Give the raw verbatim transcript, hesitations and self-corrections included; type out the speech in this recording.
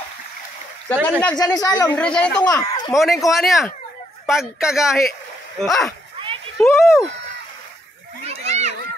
Sa tandag sa ni Salom, dire sa ito nga. Mao ning kuha niya. Pagkagahi. Ah! Woo!